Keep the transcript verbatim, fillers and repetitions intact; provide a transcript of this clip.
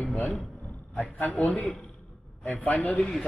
I can't own it. And finally,